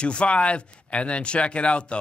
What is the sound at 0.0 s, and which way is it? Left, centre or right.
Speech, left.